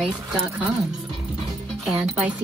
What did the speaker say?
Com. And by